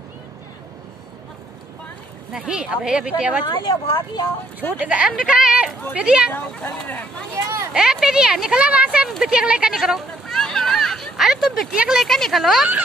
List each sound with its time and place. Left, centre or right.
2.3 s speech: centre
3.5 s a woman's voice: left
4.7 s speech: centre
6.3 s speech: left
7.3 s speech: right
7.7 s speech: centre
9.2 s a sound: centre
11.7 s speech: centre
12.0 s speech: centre